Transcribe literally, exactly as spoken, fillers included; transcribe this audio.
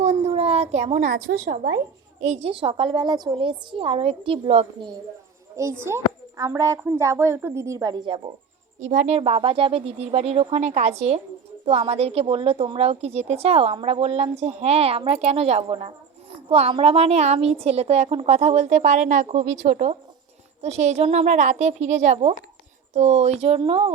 বন্ধুরা, কেমন আছো সবাই? এই যে সকালবেলা চলে এসেছি আরও একটি ব্লগ নিয়ে। এই যে আমরা এখন যাব একটু দিদির বাড়ি যাব। ইভানের বাবা যাবে দিদির বাড়ির ওখানে কাজে। তো আমাদেরকে বলল তোমরাও কি যেতে চাও? আমরা বললাম যে হ্যাঁ, আমরা কেন যাব না। তো আমরা মানে আমি, ছেলে তো এখন কথা বলতে পারে না, খুবই ছোট, তো সেই জন্য আমরা রাতে ফিরে যাব। তো ওই জন্য।